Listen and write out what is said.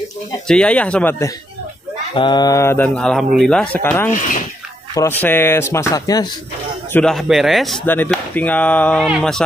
Ciyayah sobat ya. Dan alhamdulillah sekarang proses masaknya sudah beres dan itu tinggal